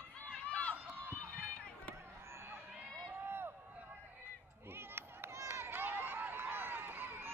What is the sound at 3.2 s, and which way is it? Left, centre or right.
Run, right.